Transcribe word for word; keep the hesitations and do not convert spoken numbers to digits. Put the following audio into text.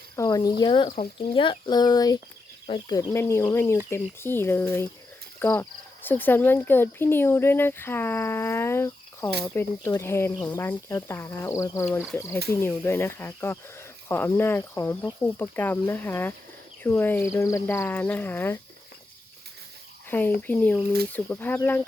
ก็วันนี้เยอะของกินเยอะเลยวันเกิดแม่นิวแม่นิวเต็มที่เลย ก็สุขสันต์วันเกิดพี่นิวด้วยนะคะ ขอเป็นตัวแทนของบ้านแก้วตานะคะอวยพรวันเกิดให้พี่นิวด้วยนะคะ ก็ขออำนาจของพระครูประกรรมนะคะ ช่วยดลบันดาลนะคะ ให้พี่นิวมีสุขภาพร่าง